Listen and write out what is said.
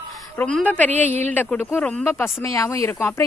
ரொம்ப பெரிய ஈல்டை கொடுக்கும், ரொம்ப பசுமையாகவும் இருக்கும். அப்புறம்